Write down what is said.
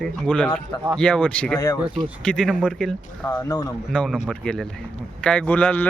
गुलाल या वर्षी का? किती नंबर केलं? 9 नंबर. 9 नंबर केलेला आहे. काय गुलाल.